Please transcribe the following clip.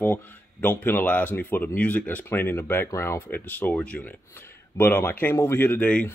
Don't penalize me for the music that's playing in the background at the storage unit. But I came over here today.